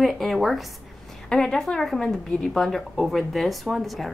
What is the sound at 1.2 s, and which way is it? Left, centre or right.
A woman's voice, centre.